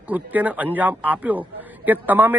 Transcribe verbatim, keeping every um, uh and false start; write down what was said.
કૃત્યને અંજામ આપ્યો એ તમામે.